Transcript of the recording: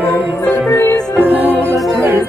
All that praise.